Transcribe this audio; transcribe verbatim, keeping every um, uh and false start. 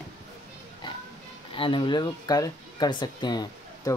Enable कर कर सकते हैं। तो।